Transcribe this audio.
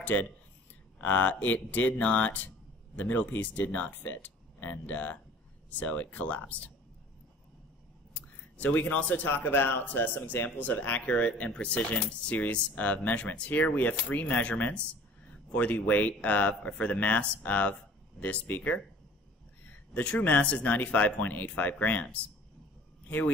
It did not, the middle piece did not fit, and so it collapsed. So we can also talk about some examples of accurate and precision series of measurements. Here we have three measurements for the weight of, or for the mass of this beaker. The true mass is 95.85 grams. Here we